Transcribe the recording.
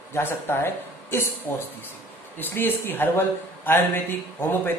जा सकता है इस औषधि से। इसलिए इसकी हर्बल, आयुर्वेदिक, होम्योपैथिक।